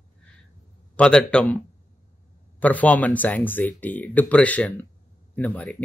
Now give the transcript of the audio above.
பதட்டம், performance anxiety, depression, இந்த மாதிரி.